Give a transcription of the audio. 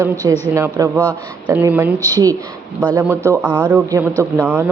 చేసిన ప్రభా తండ్రి మంచి బలముతో, ఆరోగ్యముతో, జ్ఞానం.